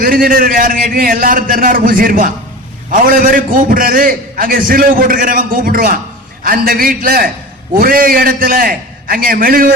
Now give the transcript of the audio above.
விருந்தினர் யாருன்னு கேட்டீங்கன்னா எல்லாரும் திருநாறு பூசி இருப்பான். அவ்வளவு பேரும் கூப்பிடுறது, அங்கே சிலுவை போட்டிருக்கிறவன் கூப்பிட்டுருவான். அந்த வீட்டில் ஒரே இடத்துல அங்கே மெழுகு.